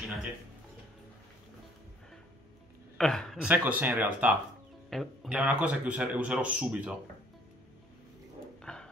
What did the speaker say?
Sai cos'è in realtà? È una cosa che userò subito.